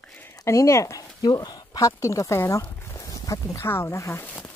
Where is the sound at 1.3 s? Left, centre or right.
Left.